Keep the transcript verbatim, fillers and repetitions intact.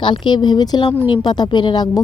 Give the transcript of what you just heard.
কালকে ভেবেছিলাম নিম পাতা পেরে রাখবো।